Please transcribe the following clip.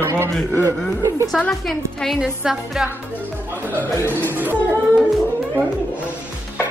ان شاء الله كانت هين السفرة.